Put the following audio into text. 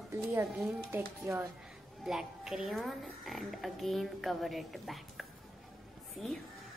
Again take your black crayon and again cover it back. See?